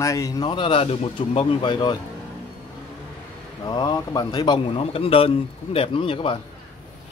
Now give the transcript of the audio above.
Này nó đã ra được một chùm bông như vậy rồi. Đó, các bạn thấy bông của nó một cánh đơn cũng đẹp lắm nha các bạn.